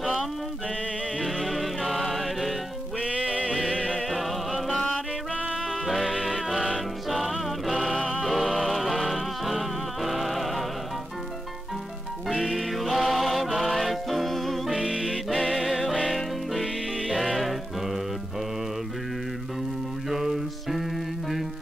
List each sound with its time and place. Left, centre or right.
0.0 s music: centre
3.3 s music: right
3.9 s music: centre
5.3 s music: right
5.7 s music: centre
7.8 s music: centre
8.1 s music: centre
12.3 s music: centre
14.8 s music: centre
20.1 s music: centre